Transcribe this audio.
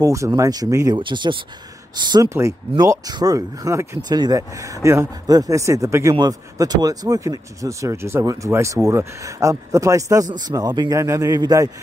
In the mainstream media, which is just simply not true. And I continue that, you know, they said to begin with, the toilets were connected to the sewages, they weren't to wastewater. The place doesn't smell. I've been going down there every day.